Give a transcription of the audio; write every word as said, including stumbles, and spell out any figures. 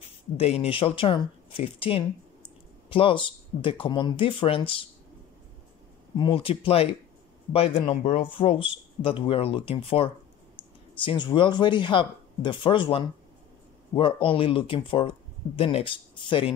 The initial term, fifteen, plus the common difference multiplied by the number of rows that we are looking for. Since we already have the first one, we're only looking for the next thirty.